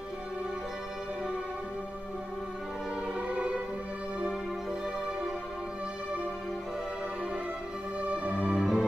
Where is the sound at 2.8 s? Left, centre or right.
Right.